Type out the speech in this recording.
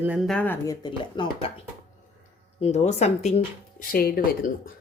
എന്താണെന്നറിയത്തില്ല, നോക്കാം. എന്തോ something shade വരുന്നു.